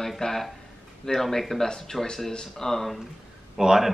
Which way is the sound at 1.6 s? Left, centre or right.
Left.